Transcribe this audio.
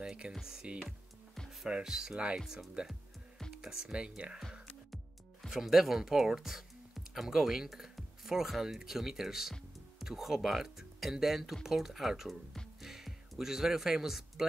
I can see first lights of the Tasmania. From Devonport, I'm going 400 kilometers to Hobart and then to Port Arthur, which is very famous